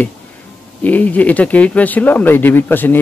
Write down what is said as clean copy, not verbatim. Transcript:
এই যে এটা ক্রেডিট পাশে ছিল, আমরা এই ডেবিট পাশে নিয়ে।